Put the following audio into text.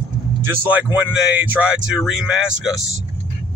Just like when they tried to remask us.